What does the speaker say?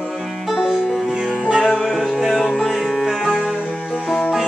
You never held me back.